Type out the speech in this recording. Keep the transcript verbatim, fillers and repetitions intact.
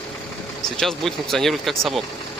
Сейчас будет функционировать как совок.